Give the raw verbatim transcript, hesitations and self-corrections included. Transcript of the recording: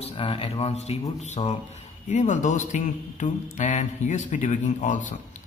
Uh, advanced reboot, so enable those things too, and U S B debugging also.